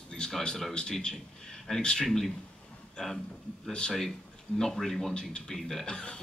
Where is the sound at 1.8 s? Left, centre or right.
Centre.